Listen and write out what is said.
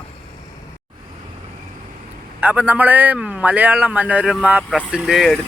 അപ്പം നമ്മൾ മലയാള മനോരമ പ്രസിന്റെ.